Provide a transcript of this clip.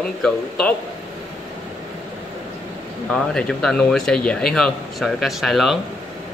Cự tốt. Đó thì chúng ta nuôi sẽ dễ hơn so với các size lớn.